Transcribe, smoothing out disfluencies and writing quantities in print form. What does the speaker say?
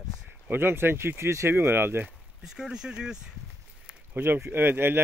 Hocam sen çiftçiliği seviyorsun herhalde. Biz köylü çocuğuyuz. Hocam evet eller.